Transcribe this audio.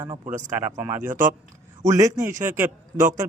પુરસ્કાર આપવામાં આવ્યો હતો. ઉલ્લેખનીય છે કે ડોક્ટર.